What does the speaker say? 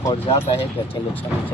पड़ जाता है तो अच्छा नुकसान।